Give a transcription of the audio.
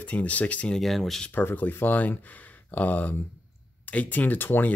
15 to 16 again, which is perfectly fine. 18 to 20